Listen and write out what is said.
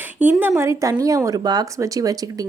இந்த மாதிரி தனியாக ஒரு பாக்ஸ் வச்சுக்கிட்டிங்க.